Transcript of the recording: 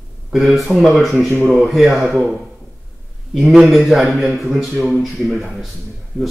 그들은 성막을 중심으로 해야 하고 임명된 자 아니면 그 근처에 오면 죽임을 당했습니다.